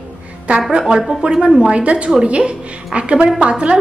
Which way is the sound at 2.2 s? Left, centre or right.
Right.